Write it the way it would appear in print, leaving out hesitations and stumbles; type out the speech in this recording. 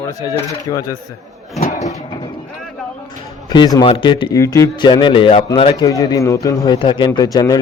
বড় সাইজের ভেটকি মাছ এসছে। ফিশ মার্কেট ইউটিউব চ্যানেলে আপনারা কেউ যদি নতুন হয়ে থাকেন তো চ্যানেল।